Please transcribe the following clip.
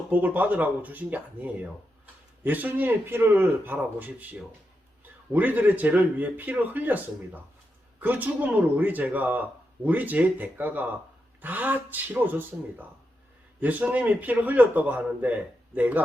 복을 받으라고 주신 게 아니에요. 예수님의 피를 바라보십시오. 우리들의 죄를 위해 피를 흘렸습니다. 그 죽음으로 우리 죄의 대가가 다 치러졌습니다. 예수님이 피를 흘렸다고 하는데 내가